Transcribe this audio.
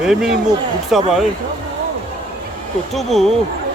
메밀묵 묵사발, 또 두부.